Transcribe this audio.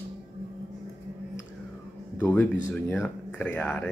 dove bisogna creare.